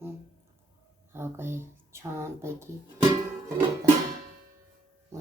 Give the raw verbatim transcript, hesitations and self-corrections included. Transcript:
हो काही छानपैकी. आता.